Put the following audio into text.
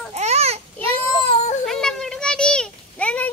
ನನ್ನ ಬಿಡುಗಡಿ. ನನ್ನ.